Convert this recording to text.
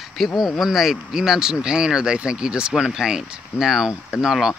People, when you mention painter, they think you just go in and paint. No, not at all.